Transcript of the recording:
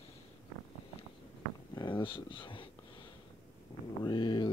Man, this is really